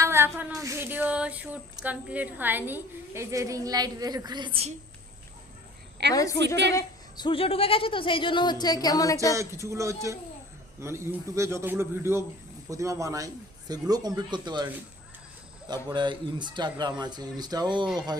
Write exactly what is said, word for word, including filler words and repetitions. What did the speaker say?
এখনো video shoot complete হয়নি, এই যে রিং লাইট বের করেছি। এখন মানে সূর্য শীতের ডুবে সূর্য ডুবে গেছে তো সেই জন্য হচ্ছে কেমন একটা। মানে হচ্ছে কিছুগুলো হচ্ছে মানে ইউটিউবে যতগুলো ভিডিও প্রতিমা বানায় সেগুলোও কমপ্লিট করতে পারেনি। তারপরে ইনস্টাগ্রাম আছে, ইনস্টাও হয়।